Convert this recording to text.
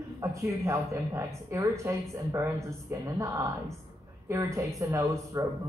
Acute health impacts: irritates and burns the skin and the eyes, irritates the nose, throat, and